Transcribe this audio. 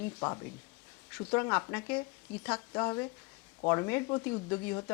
পাবেন। সুতরাং আপনাকে কি থাকতে হবে? কর্মের প্রতি উদ্যোগী হতে।